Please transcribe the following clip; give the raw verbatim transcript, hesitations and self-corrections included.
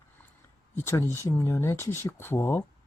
이천이십 년에 칠십구억,